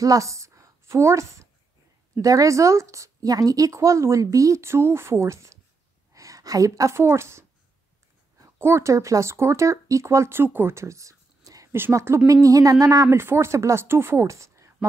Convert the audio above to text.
Plus fourth, the result يعني equal will be 2 fourth، هيبقى fourth. Quarter plus quarter equal 2 quarters. مش مطلوب مني هنا ان أنا اعمل fourth plus 2 fourth.